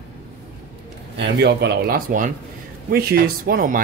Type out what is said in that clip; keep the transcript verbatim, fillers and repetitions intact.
And we all got our last one, which is one of my